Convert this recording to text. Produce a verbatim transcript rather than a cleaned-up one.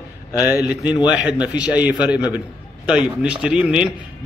آه الاثنين واحد، مفيش اي فرق ما بينهم. طيب نشتريه منين؟